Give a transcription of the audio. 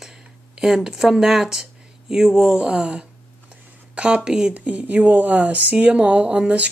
And from that, you will see them all on the